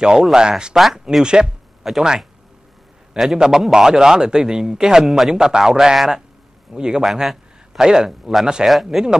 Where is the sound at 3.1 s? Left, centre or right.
Centre.